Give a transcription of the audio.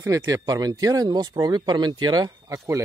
Definitely a Parmentiera, and most probably Parmentiera aquilaria.